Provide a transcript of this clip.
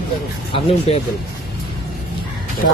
আপনি উল্টে দেন।